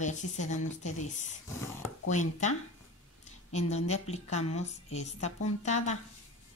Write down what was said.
Ver si se dan ustedes cuenta en dónde aplicamos esta puntada.